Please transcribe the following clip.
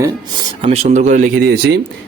আমি সুন্দর করে লিখে দিয়েছি।